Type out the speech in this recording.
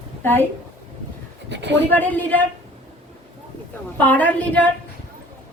তাই পরিবারের লিডার, পাড়ার লিডার।